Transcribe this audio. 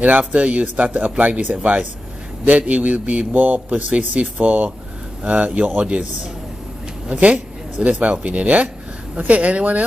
And after you started applying this advice, then it will be more persuasive for your audience. Okay, so that's my opinion. Yeah. Okay, anyone else?